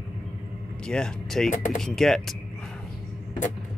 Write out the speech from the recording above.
Yeah, take, we can get.